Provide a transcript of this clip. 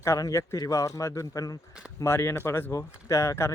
कारण एक फेरी वावरमधून पण मारी येणं पडस भाऊ त्या कारण.